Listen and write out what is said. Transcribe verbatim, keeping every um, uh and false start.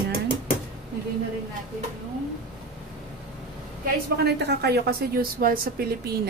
Ayan. Lagay na rin natin yung... Guys, baka nagtaka kayo kasi usual sa Pilipinas.